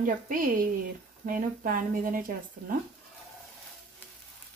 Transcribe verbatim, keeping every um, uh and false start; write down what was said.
చెప్పి నేను ప్యాన్ మీదనే చేస్తున్నా.